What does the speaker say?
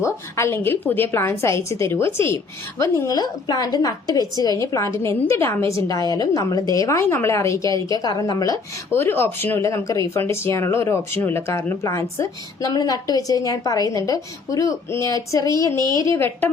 അല്ലെങ്കിൽ പുതിയ പ്ലാന്റ്സ് അയച്ചു തരുകയോ ചെയ്യും. അപ്പോൾ നിങ്ങൾ പ്ലാന്റ് നട്ട് വെച്ച് കഴിഞ്ഞ് പ്ലാന്റിന് എന്ത് ഡാമേജ് ഉണ്ടായാലും നമ്മൾ ദയവായി നമ്മളെ അറിയിക്കാതിരിക്കുക. കാരണം നമ്മൾ ഒരു ഓപ്ഷനും ഇല്ല, നമുക്ക് റീഫണ്ട് ചെയ്യാനുള്ള ഒരു ഓപ്ഷനും ഇല്ല. കാരണം പ്ലാന്റ്സ് നമ്മൾ നട്ട് വെച്ച് ഞാൻ പറയുന്നുണ്ട്, ഒരു ചെറിയ നേരിയ വെട്ടം.